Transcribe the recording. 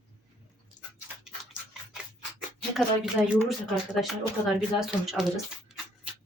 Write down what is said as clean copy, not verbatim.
Ne kadar güzel yoğurursak arkadaşlar o kadar güzel sonuç alırız.